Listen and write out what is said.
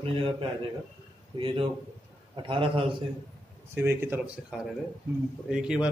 अपनी जगह पे आ जाएगा। तो ये जो 18 साल से सिर्फ एक ही तरफ से खा रहे थे, तो एक ही बार।